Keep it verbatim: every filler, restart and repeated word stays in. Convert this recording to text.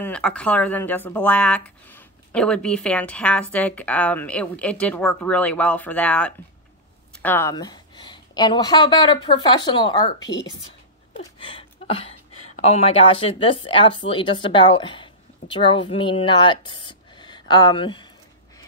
A color than just black, it would be fantastic. Um, it, it did work really well for that. Um, and how about a professional art piece? Oh my gosh, this absolutely just about drove me nuts. Um,